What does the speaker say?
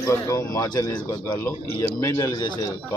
నియోజకవర్గం, మాచర్ల నియోజకవర్గాల్లో ఈ ఎమ్మెల్యేలు చేసే.